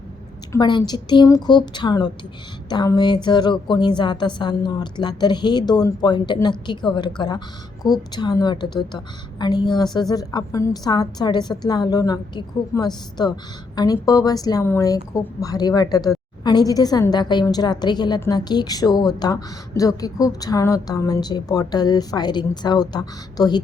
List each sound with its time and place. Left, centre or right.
0.5 s a woman's voice: centre